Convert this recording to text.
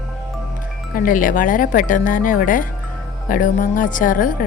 കണ്ടില്ലേ, വളരെ പെട്ടെന്ന് തന്നെ ഇവിടെ കടുമാങ്ങ അച്ചാർ.